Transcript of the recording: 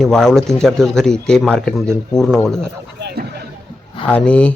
वाळवलं 3-4 दिवस घरी, ते मार्केटमध्ये पूर्ण ओलं झालं. आणि.